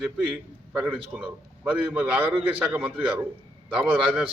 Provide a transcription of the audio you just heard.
చెప్పి ప్రకటించుకున్నారు. మరి ఆరోగ్య శాఖ మంత్రి గారు దామోదర్ రాజనరసింహ.